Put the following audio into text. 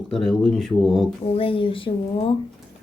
따라해. 565억. 565억.